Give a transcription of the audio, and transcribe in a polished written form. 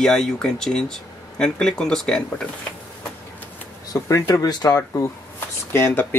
You can change, and click on the scan button. So printer will start to scan the